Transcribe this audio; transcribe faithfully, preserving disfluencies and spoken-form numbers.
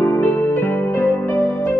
(no speech)